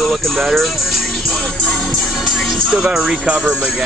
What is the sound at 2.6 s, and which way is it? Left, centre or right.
Speech, centre.